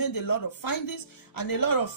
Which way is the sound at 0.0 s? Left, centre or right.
Left.